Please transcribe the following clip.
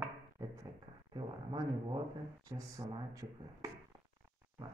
le tre carte. Voilà, mani vuote, gesso magico.